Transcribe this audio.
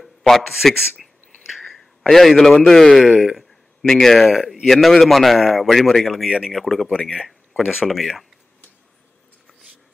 Part 6. ஐயா, இதில் வந்து நீங்கள் என்ன விதமான வழிமுறைகளுங்க ஐயா நீங்கள் கொடுக்க போகிறீங்க, கொஞ்சம் சொல்லுங்க ஐயா.